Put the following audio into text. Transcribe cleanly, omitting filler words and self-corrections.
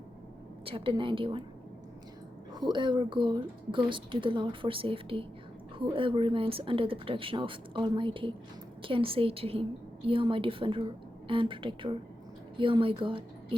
Chapter 91. Whoever goes to the Lord for safety, whoever remains under the protection of the Almighty, can say to him, You are my defender and protector. You are my God.